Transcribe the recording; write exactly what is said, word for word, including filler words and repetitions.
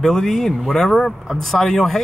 Ability and whatever, I've decided, you know, hey,